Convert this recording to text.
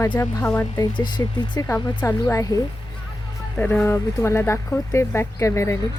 माझ्या भावान त्यांच्या शेतीचे कामं चालू आहे. तर मी तुम्हाला दाखवते बॅक कॅमेऱ्याने.